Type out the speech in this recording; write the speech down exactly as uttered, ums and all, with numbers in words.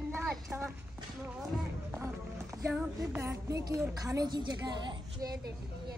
इतना अच्छा माहौल है। यहाँ पे बैठने की और खाने की जगह है। ये देखिए।